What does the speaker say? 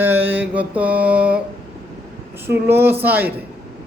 গত 16/4।